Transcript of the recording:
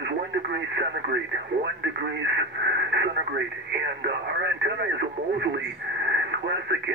1 degree centigrade, 1 degree centigrade. And our antenna is a Mosley Classic.